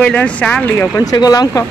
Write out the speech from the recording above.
Foi lanchar ali, ó. Quando chegou lá, um copo.